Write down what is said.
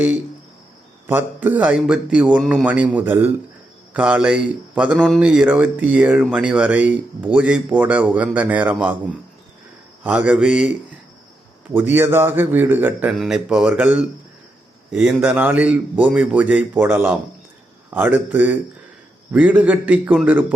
10:51 மணி முதல் காலை 11:27 மணி வரை பூஜை போட உகந்த நேரமாகும். ஆகவே புதியதாக வீடு கட்ட நினைப்பவர்கள் இந்த நாளில் பூமி பூஜை போடலாம். அடுத்து வீடு கட்டி கொண்டிருப்ப.